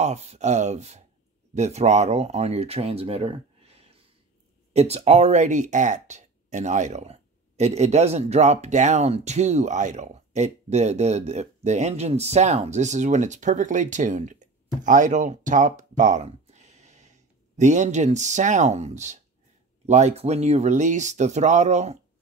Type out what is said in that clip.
Off of the throttle on your transmitter, it's already at an idle. It doesn't drop down to idle. The engine sounds, this is when it's perfectly tuned, idle, top, bottom. The engine sounds like when you release the throttle,